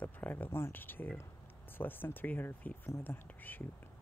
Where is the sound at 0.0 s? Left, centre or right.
Left.